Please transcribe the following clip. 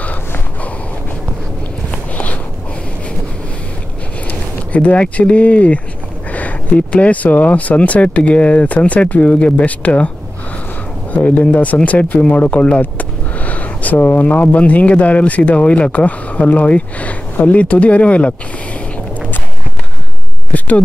ಇದು ಆ್ಯಕ್ಚುಲಿ ಈ place sunset ವ್ಯೂಗೆ best. ಇಲ್ಲಿಂದ ಸನ್ಸೆಟ್ ವ್ಯೂ ಮಾಡಿಕೊಳ್ಳತ್. ಸೊ ನಾವು ಬಂದು ಹಿಂಗೆ ದಾರಿಯಲ್ಲಿ ಸೀದಾ ಹೋಯ್ಲಕ್ಕ, ಅಲ್ಲಿ ಹೋಯ್ ಅಲ್ಲಿ ತುದಿವರೆ ಹೋಯ್ಲಕ್ಕ. ಎಷ್ಟು.